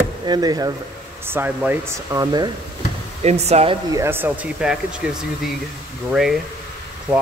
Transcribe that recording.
And they have side lights on there. Inside, the SLT package gives you the gray cloth.